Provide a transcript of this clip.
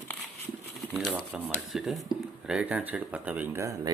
நீள வாக்கில் மடிச்சுட்டு right hand side பற்ற வைங்க.